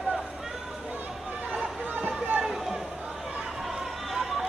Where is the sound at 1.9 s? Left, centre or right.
Right.